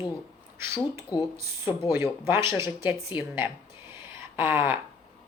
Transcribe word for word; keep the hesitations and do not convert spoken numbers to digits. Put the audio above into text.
Шутку з собою, ваше життя цінне. А,